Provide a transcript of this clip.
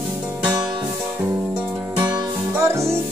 Kơ ri.